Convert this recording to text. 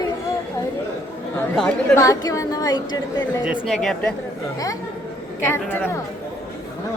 ബാക്കി വന്ന white എടുത്തല്ലേ. ജസ്നിയാ captain. ക്യാപ്റ്റനോ?